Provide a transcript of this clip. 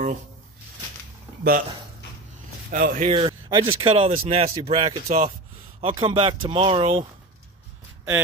But out here, I just cut all this nasty brackets off. I'll come back tomorrow.